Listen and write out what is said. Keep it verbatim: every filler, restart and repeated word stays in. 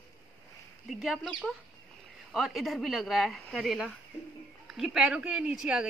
दिख गया आप लोग को? और इधर भी लग रहा है करेला, ये पैरों के नीचे आ गई।